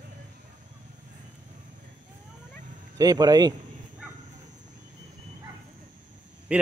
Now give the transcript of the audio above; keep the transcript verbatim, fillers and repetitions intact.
Sí, por ahí.